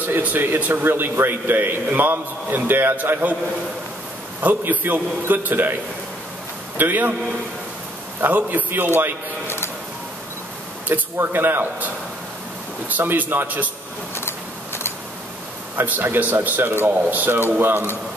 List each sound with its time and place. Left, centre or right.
0.0 s a man's voice: right
4.4 s a man's voice: right
6.8 s a man's voice: right
8.2 s a man's voice: right
10.9 s a man's voice: right
14.1 s a sound: left
15.7 s a man's voice: right
16.9 s a man's voice: right